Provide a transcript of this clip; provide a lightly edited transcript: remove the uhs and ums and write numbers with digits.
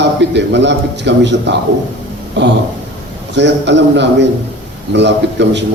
Malapit eh, malapit kami sa tao. Kaya alam namin, malapit kami sa